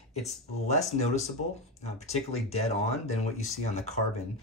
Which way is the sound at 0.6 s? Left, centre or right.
Left.